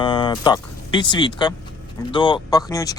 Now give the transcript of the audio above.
Так, підсвітка до пахнючки.